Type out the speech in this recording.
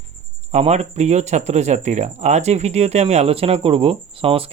আমার প্রিয় ছাত্রছাত্রীরা, আজ এই ভিডিওতে আমি আলোচনা করব সংস্কৃত।